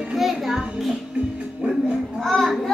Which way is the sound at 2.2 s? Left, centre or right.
Centre.